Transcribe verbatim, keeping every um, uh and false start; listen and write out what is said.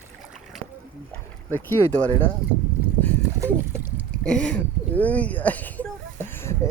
এটা কি হইতে পারে এটা? এই।